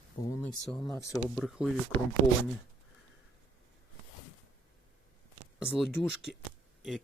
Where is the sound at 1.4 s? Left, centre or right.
Centre.